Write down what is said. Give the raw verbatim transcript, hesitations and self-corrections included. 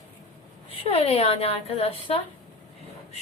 Şöyle yani arkadaşlar.